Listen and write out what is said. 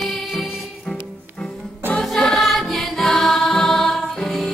Pořádně.